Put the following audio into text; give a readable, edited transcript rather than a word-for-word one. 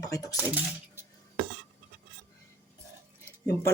Pakita ko sa inyo. Yung